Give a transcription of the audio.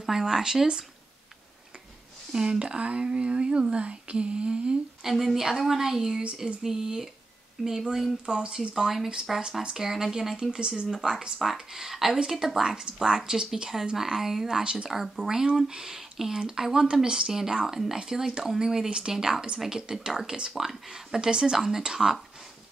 My lashes, and I really like it. And then the other one I use is the Maybelline Falsies Volum'Express Mascara, and again, I think this is in the Blackest Black. I always get the Blackest Black just because my eyelashes are brown and I want them to stand out, and I feel like the only way they stand out is if I get the darkest one. But this is on the top.